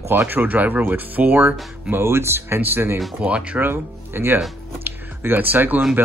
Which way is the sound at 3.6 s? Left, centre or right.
Right.